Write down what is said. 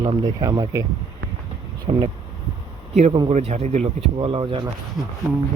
দেখে আমাকে সামনে কীরকম করে ঝাঁটি দিল, কিছু বলাও যায় না।